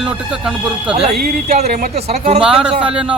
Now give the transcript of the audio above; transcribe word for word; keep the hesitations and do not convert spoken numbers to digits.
ಮೇಲ್ನೋಟಕ್ಕೆ ಕಂಡು ಬರುತ್ತದೆ. ಅಲ್ಲ, ಈ ರೀತಿ ಆದ್ರೆ ಮತ್ತೆ ಸರ್ಕಾರ ಸುಮಾರು ಸಾಲ ನಾವು.